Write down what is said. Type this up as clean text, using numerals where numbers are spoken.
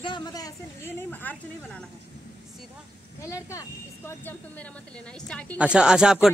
मतलब ऐसे ये नहीं, आर्च नहीं बनाना है, सीधा। ये लड़का स्पॉट जंप मेरा मत लेना स्टार्टिंग। अच्छा, आपको।